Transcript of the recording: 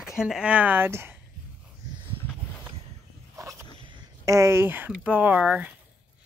I can add a bar.